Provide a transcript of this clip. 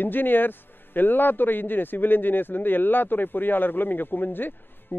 Engineers, எல்லா துறை engineer, civil இன்ஜினியர்ஸ்லேருந்து எல்லா துறை பொறியாளர்களும் இங்கே குமிஞ்சு.